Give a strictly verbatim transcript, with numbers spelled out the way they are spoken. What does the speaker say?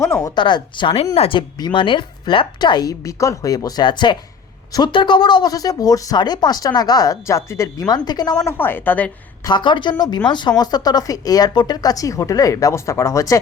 এখনও তারা জানেন না যে বিমানের ফ্ল্যাপটাই বিকল হয়ে বসে আছে। সূত্রের খবর, অবশেষে ভোর সাড়ে পাঁচটা নাগাদ যাত্রীদের বিমান থেকে নামানো হয়। তাদের থাকার জন্য বিমান সংস্থার তরফে এয়ারপোর্টের কাছেই হোটেলের ব্যবস্থা করা হয়েছে।